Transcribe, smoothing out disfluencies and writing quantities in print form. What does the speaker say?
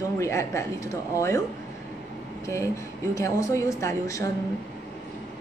Don't react badly to the oil. Okay, you can also use dilution.